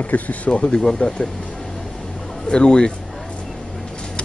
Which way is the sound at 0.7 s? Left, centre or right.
Centre.